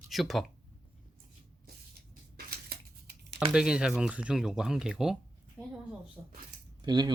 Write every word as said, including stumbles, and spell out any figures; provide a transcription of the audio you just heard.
슈퍼. 삼백 엔 샵 영수증 요거 한 개고. 괜히 점수 없어. 백 엔.